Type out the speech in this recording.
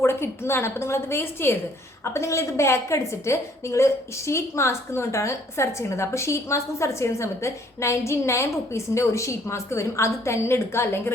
കൂടെ കിട്ടുന്നതാണ്. അപ്പോൾ നിങ്ങളത് വേസ്റ്റ് ചെയ്യരുത്. അപ്പോൾ നിങ്ങളിത് ബാക്ക് അടിച്ചിട്ട് നിങ്ങൾ ഷീറ്റ് മാസ്ക് എന്ന് പറഞ്ഞിട്ടാണ് സെർച്ച് ചെയ്യുന്നത്. അപ്പോൾ sheet mask search ചെയ്യുന്ന സമയത്ത് 99 റുപ്പീസിന്റെ ഒരു ഷീറ്റ് മാസ്ക് വരും. അത് തന്നെ എടുക്കുക, അല്ലെങ്കിൽ